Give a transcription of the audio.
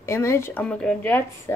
Image, I'm gonna do that.